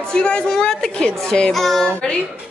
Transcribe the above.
See you guys when we're at the kids' table. Ready?